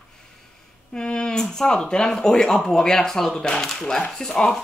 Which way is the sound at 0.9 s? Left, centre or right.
Centre.